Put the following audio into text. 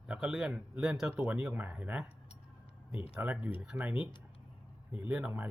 แล้วก็เลื่อนเจ้าตัวนี้ออกมาเห็นไหม นี่ตอนแรกอยู่ข้างในนี้ นี่เลื่อนออกมา